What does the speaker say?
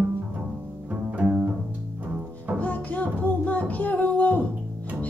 Pack up all my care and woe.